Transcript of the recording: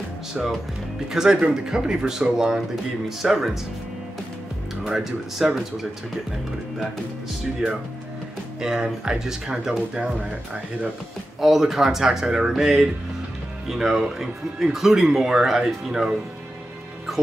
So because I'd been with the company for so long, they gave me severance. And what I did with the severance was I took it and I put it back into the studio. And I just kind of doubled down. I hit up all the contacts I'd ever made, you know, including more. I, you know,